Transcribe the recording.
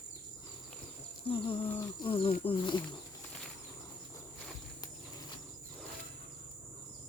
Uno, uno, uno.